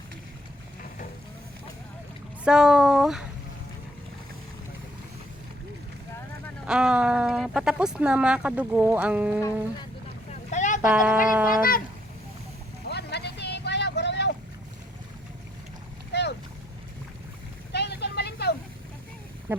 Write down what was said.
So, patapos na mga kadugo ang pag.